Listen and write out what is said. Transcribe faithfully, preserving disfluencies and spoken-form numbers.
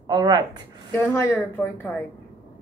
All right. Don't hold your report card.